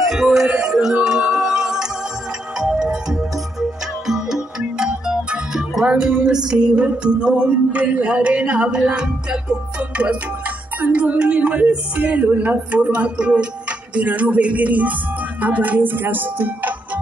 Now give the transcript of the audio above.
Recuerdo. Cuando escribo tu nombre en la arena blanca con fondo azul, cuando miro el cielo en la forma cruel de una nube gris, aparezcas tú.